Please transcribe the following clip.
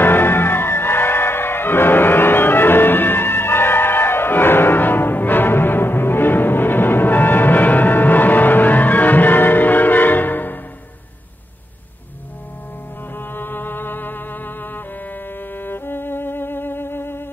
(no speech)